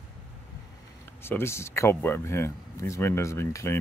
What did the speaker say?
So this is cobweb here. These windows have been cleaned.